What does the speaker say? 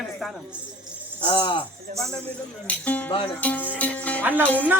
స్థానం. బాగానే. అలా ఉన్న.